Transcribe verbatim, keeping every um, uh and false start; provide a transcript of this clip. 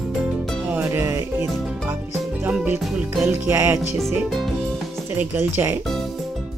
और ये देखो आप, इसको एकदम बिल्कुल गल गया है अच्छे से, इस तरह गल जाए।